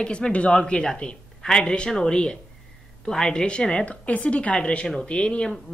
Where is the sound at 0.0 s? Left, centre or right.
Centre.